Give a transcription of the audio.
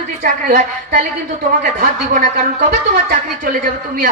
যদি চাকরি হয় তাহলে কিন্তু তোমাকে ধার দিব না, কারণ কবে তোমার চাকরি চলে যাবে তুমি।